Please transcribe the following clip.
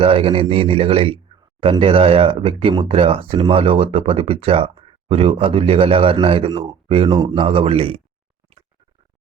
സംവിധായകൻ എന്നീ നിലകളിൽ തന്റേതായ വ്യക്തിമുദ്ര സിനിമാ ലോകത്ത് പതിപ്പിച്ച ഒരു അതുല്യ കലാകാരനായിരുന്നു വേണു നാഗവള്ളി.